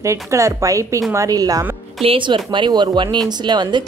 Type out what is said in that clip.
Red colour piping மாதிரி இல்லாமல் lace work மாதிரி ஒரு 1 இன்ச்சில் வந்து.